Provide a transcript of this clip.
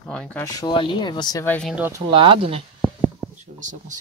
Ó, encaixou ali, aí você vai vir do outro lado, né? Deixa eu ver se eu consigo.